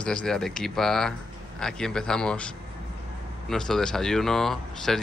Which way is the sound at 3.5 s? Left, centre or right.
Centre.